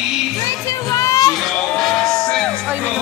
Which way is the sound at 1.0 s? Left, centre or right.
Left.